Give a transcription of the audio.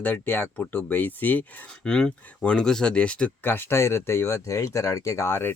ದಟ್ಟಿ ಹಾಕ್ಬಿಟ್ಟು ಬೇಯಿಸಿ ಒಣಗಿಸೋದು ಎಷ್ಟು ಕಷ್ಟ ಇರುತ್ತೆ. ಇವತ್ತು ಹೇಳ್ತಾರೆ ಅಡಿಕೆಗೆ ಆ ರೇಟ್.